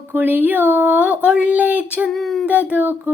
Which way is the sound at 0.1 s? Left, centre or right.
Right.